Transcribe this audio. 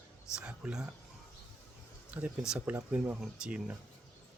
ซากุระ น่าจะเป็นซากุระพื้นเมืองของจีนนะ